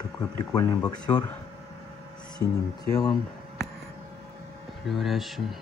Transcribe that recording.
Такой прикольный боксер с синим телом флюорящим.